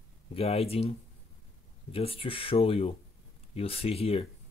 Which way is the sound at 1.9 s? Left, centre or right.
Left.